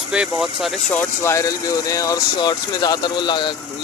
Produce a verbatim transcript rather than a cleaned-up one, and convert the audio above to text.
पे बहुत सारे शॉर्ट्स वायरल भी हो रहे हैं और शॉर्ट्स में ज़्यादातर वो।